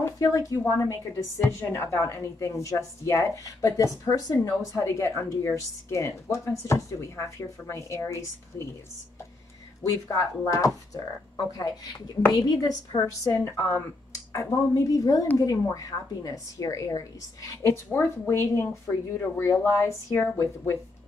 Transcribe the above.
Feel like you want to make a decision about anything just yet, but this person knows how to get under your skin. What messages do we have here for my Aries, please? We've got laughter. Okay. Maybe this person, well, maybe really I'm getting more happiness here, Aries. It's worth waiting for you to realize here with